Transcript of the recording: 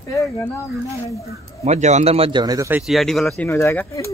मत जाओ अंदर, मत जाओ, नहीं तो सही CID वाला सीन हो जाएगा।